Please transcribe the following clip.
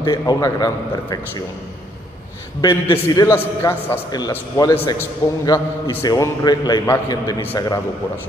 A una gran perfección. Bendeciré las casas en las cuales se exponga y se honre la imagen de mi Sagrado Corazón.